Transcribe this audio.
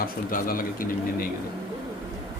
যা যা লাগে কিনে মিনে নিয়ে গেল।